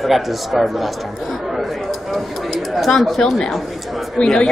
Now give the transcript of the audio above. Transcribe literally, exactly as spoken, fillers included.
Forgot to discard last turn. It's on film now. We know you're.